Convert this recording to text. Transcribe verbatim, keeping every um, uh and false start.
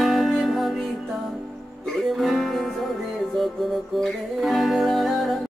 আমি ভাবিতাম তোরে মন পিঞ্জরে যত্ন করে আগলায়া।